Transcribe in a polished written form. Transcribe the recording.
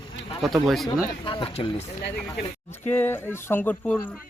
কত বয়স আপনার? 41। আজকে এই শঙ্করপুর।